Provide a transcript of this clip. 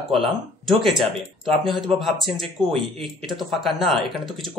Column ঢুকে যাবে। তো আপনি হয়তো ভাবছেন যে কই এটা তো ফাঁকা না, এখানে তো কিছু।